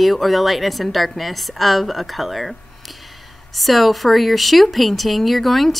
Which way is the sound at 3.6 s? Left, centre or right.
Centre.